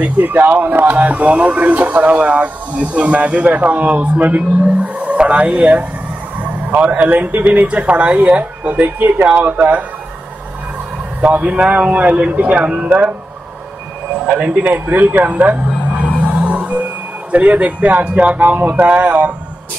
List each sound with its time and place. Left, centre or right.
0.0 s speech: right
3.4 s speech: right
5.1 s speech: right
5.4 s speech: right
6.3 s vehicle: right
7.3 s speech: right
11.1 s speech: right
14.4 s speech: right
15.6 s music: right
17.3 s speech: right